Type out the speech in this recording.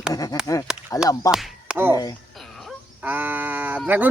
Alam pa. Oh. Eh, Dragon.